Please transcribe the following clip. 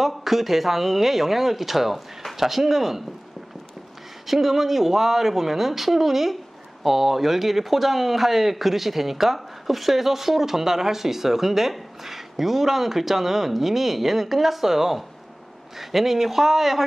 그 대상에 영향을 끼쳐요. 자, 신금은 이 오화를 보면은 충분히 열기를 포장할 그릇이 되니까 흡수해서 수로 전달을 할 수 있어요. 근데 유라는 글자는 이미 얘는 끝났어요. 얘는 이미 화의